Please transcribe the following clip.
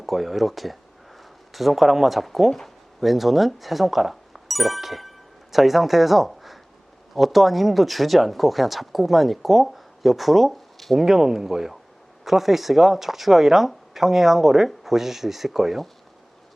거예요. 이렇게 두 손가락만 잡고 왼손은 세 손가락 이렇게. 자, 이 상태에서 어떠한 힘도 주지 않고 그냥 잡고만 있고 옆으로 옮겨 놓는 거예요. 클럽 페이스가 척추각이랑 평행한 거를 보실 수 있을 거예요.